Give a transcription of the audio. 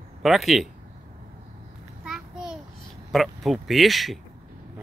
Pra quê? Pra peixe. Pro peixe?